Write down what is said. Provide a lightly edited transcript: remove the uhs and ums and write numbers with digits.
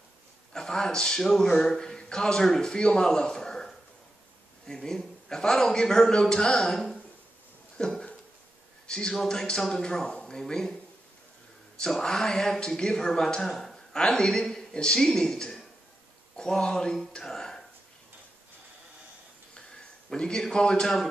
If I show her, cause her to feel my love for her. Amen. If I don't give her no time, she's going to think something's wrong. Amen. So I have to give her my time. I need it, and she needs it. Quality time. When you get quality time with